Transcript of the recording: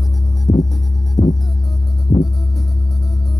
(no speech)